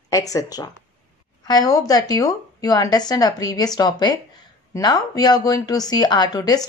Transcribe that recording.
etc. I hope that you understand our previous topic. Now we are going to see our today's